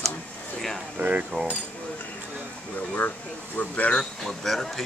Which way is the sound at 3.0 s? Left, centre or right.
Left.